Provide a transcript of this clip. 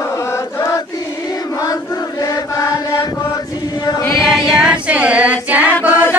जति मजदुरले बालेको थियो।